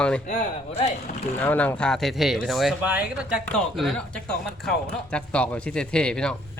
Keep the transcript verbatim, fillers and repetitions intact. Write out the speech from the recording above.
นี่ เออบ่ได้ อืมเอานั่งทาเท่ๆพี่น้องเอ้ย สบายก็ต้องจักตอกกันเลยเนาะจักตอกมันเข่าเนาะ จักตอกแบบที่เท่ๆพี่น้อง